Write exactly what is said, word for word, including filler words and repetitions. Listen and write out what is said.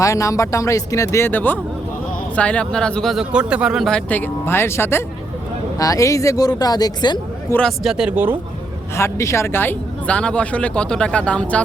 ভাইয়ের নাম্বারটা আমরা স্ক্রিনে দিয়ে দেবো, চাইলে আপনারা যোগাযোগ করতে পারবেন ভাইয়ের থেকে, ভাইয়ের সাথে। আহ, এই যে গরুটা দেখছেন, কুরাস জাতের গরু, হাড্ডিসার গাই। জানাবো আসলে কত টাকা দাম চা।